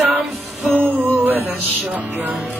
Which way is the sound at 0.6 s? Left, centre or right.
Right.